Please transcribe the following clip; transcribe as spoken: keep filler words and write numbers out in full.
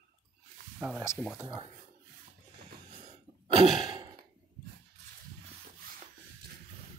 I'll ask them what they are.